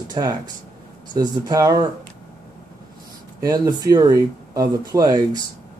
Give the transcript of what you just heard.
Attacks. It says the power and the fury of the plagues.